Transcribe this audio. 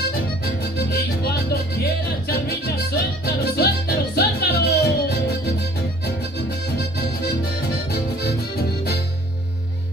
Y cuando quiera, Chalvita, suéltalo, suéltalo, suéltalo.